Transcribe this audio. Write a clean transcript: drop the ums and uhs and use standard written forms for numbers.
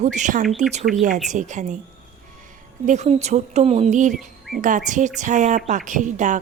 শান্তি ছড়িয়ে আছে এখানে। দেখুন ছোট্ট মন্দির, গাছের ছায়া, পাখির ডাক।